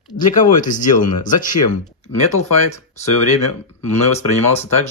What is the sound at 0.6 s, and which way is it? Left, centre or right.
Speech, left.